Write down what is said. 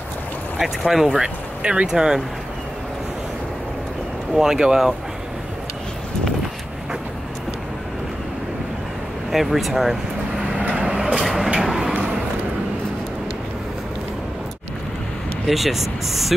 I have to climb over it every time I want to go out. Every time. It's just super.